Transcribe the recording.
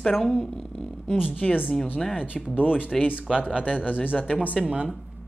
Esperar uns diazinhos, né? Tipo 2, 3, 4, até, às vezes até uma semana.